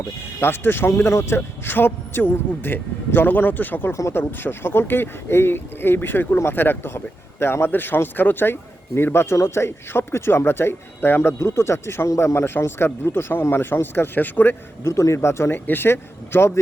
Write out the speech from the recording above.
রাষ্ট্রের সংবিধান হচ্ছে সবচেয়ে ঊর্ধ্বে, জনগণ হচ্ছে সকল ক্ষমতার উৎস। সকলকেই এই এই বিষয়গুলো মাথায় রাখতে হবে। তাই আমাদের সংস্কারও চাই, নির্বাচনও চাই, সব কিছু আমরা চাই। তাই আমরা দ্রুত চাচ্ছি মানে সংস্কার দ্রুত, মানে সংস্কার শেষ করে দ্রুত নির্বাচনে এসে জবাব।